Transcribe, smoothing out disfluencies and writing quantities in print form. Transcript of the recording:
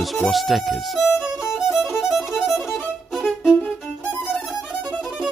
Huastecas.